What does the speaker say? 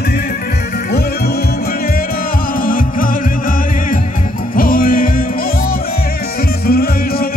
Poljubljena, kaže dalje, to je mome srcu najžalije.